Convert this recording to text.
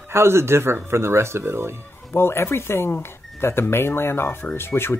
How is it different from the rest of Italy? Well, everything that the mainland offers, which would